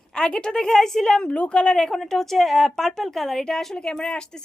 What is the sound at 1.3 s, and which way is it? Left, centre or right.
A woman's voice, left.